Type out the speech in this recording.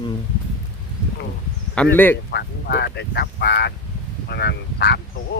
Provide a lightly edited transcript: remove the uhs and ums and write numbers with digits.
ม อันเลข ฝันว่าได้จับปลามันนั้นสามตัว